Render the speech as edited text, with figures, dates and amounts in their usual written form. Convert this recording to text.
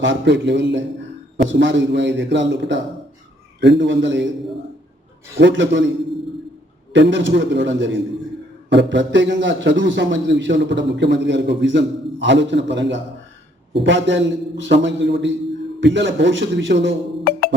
Corporate లెవెల్లో సుమారు 25 ఎకరాల లోపల 200 కోట్లతోని టెండర్స్ కూడా పిలవడం జరిగింది. మరి ప్రత్యేకంగా చదువుకు సంబంధించిన విషయంలో కూడా ముఖ్యమంత్రి గారి ఒక విజన్, ఆలోచన పరంగా ఉపాధ్యాయులకు సంబంధించినటువంటి పిల్లల భవిష్యత్తు విషయంలో.